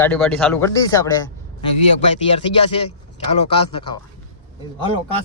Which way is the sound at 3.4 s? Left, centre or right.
Left.